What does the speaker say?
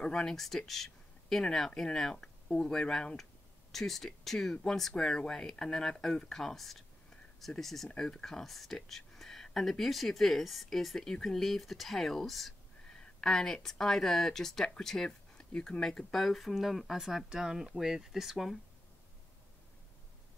A running stitch in and out, in and out, all the way round, one square away, and then I've overcast. So this is an overcast stitch. And the beauty of this is that you can leave the tails, and it's either just decorative, you can make a bow from them, as I've done with this one.